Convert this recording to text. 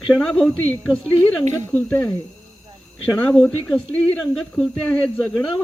क्षणाभोवती कसलीही रंगत खुलते आहे, क्षणाभोवती कसलीही रंगत खुलते आहे, जगणं.